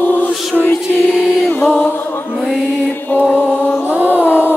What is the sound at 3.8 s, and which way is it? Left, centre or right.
Music, right.